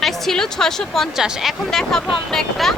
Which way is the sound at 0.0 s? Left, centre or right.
Centre.